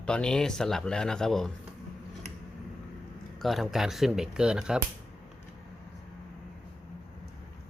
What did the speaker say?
ตอนนี้สลับแล้วนะครับผม ก็ทำการขึ้นเบรกเกอร์นะครับ